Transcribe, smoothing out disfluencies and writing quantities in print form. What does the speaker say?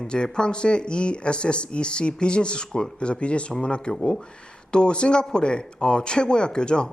이제 프랑스의 ESSEC 비즈니스 스쿨, 그래서 비즈니스 전문 학교고, 또 싱가포르의 최고의 학교죠.